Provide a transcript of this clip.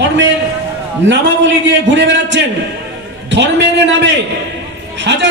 ধর্মের নামাবলী দিয়ে ঘুরে বেড়াচ্ছেন, ধর্মের নামে হাজার।